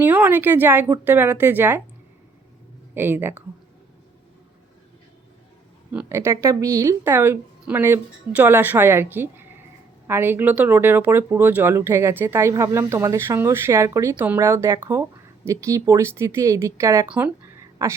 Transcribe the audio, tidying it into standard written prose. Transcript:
নিয়েও অনেকে যায়, ঘুরতে বেড়াতে যায়। এই দেখো, এটা একটা বিল, তা ওই মানে জলাশয় আর কি। আর এগুলো তো রোডের ওপরে পুরো জল উঠে গেছে, তাই ভাবলাম তোমাদের সঙ্গেও শেয়ার করি, তোমরাও দেখো যে কি পরিস্থিতি এই দিককার এখন।